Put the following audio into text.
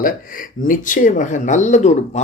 நிச்சயமாக நல்லதொரு.